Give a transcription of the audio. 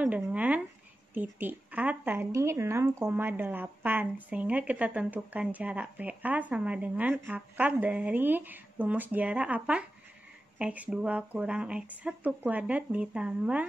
Dengan titik A tadi 6,8, sehingga kita tentukan jarak PA sama dengan akar dari rumus jarak apa? X2 kurang X1 kuadrat ditambah.